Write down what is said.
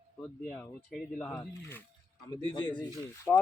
তোর দিয়া ও ছেড়ে দিল হাত। আমি দিয়ে দিয়েছি।